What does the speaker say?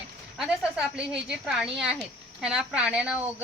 आणि तसंच आपले हे जे प्राणी आहेत, ह्यांना प्राण्यांना वगैरे.